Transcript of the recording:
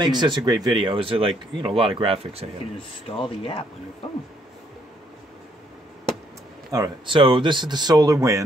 Makes this a great video. Is it like, you know, a lot of graphics in here. You can install the app on your phone. All right, so this is the Solarwind.